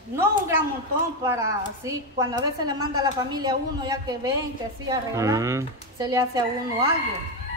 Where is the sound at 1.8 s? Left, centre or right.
Centre.